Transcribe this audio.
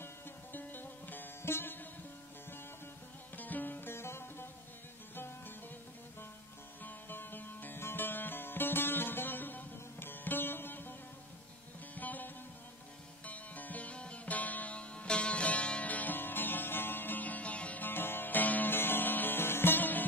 (no speech)